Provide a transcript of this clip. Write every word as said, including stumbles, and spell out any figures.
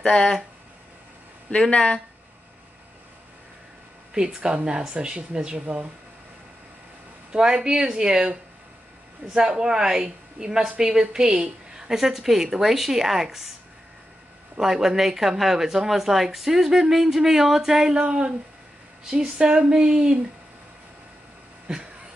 There. Luna. Pete's gone now, so she's miserable. Do I abuse you? Is that why? You must be with Pete. I said to Pete, the way she acts, like when they come home, it's almost like, Sue's been mean to me all day long. She's so mean.